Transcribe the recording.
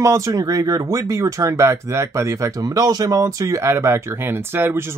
Monster in your graveyard would be returned back to the deck by the effect of a Madolche monster. You add it back to your hand instead, which is